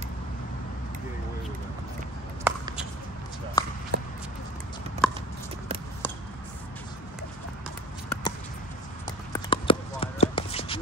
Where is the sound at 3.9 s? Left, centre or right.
Right.